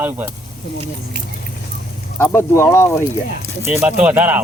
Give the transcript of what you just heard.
ઉપર. આ બધું આવડા વહી ગયા. એ બાદ તો વધારે આવે.